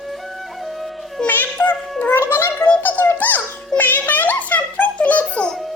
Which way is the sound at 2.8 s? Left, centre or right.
Left.